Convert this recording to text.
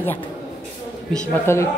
Yak. Bishi matalik.